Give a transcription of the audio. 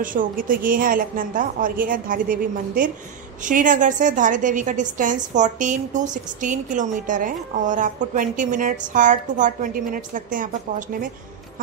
Show होगी। तो ये है अलकनंदा और ये है धारी देवी मंदिर। श्रीनगर से धारी देवी का distance 14 to 16 kilometre है और आपको 20 minutes hard to hard 20 minutes लगते हैं यहाँ पर पहुँचने में।